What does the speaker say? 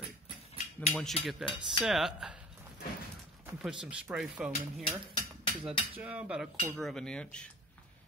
And then once you get that set, you put some spray foam in here, because that's about a quarter of an inch.